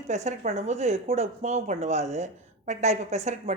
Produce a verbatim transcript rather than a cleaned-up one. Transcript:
பெசரட் பண்ணும்போது கூட உப்புமாவும் பண்ணுவா அது. பட் நான் இப்போ பெசரட் மட்டும்.